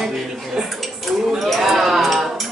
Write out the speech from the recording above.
Ooh, yeah.